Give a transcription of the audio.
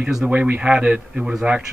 Because the way we had it, it was actually